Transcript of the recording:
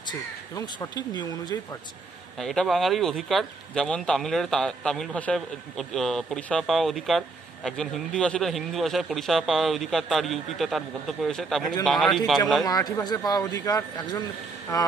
এবং সঠিক নিয়ম অনুযায়ী পাচ্ছে। হ্যাঁ, এটা বাঙালির অধিকার। যেমন তামিলের তামিল ভাষায় পরিষেবা পাওয়া অধিকার, একজন হিন্দি ভাষীর হিন্দি ভাষায় পরিষেবা পাওয়ার অধিকার তার ইউপিতে, তার মধ্যপ্রদেশে, তেমনই বাঙালি বাংলায় মারাঠি ভাষায় পাওয়া অধিকার, একজন।